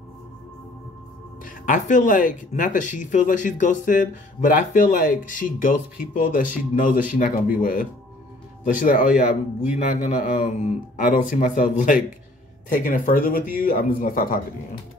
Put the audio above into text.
I feel like, not that she feels like she's ghosted, but I feel like she ghosts people that she knows that she's not going to be with. Like, she's like, oh yeah, we're not going to, I don't see myself like taking it further with you. I'm just going to stop talking to you.